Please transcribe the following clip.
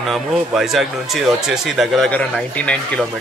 ఉన్నాము. వైజాగ్ నుంచి వచ్చేసి దగ్గర దగ్గర 99 కిలోమీటర్స్.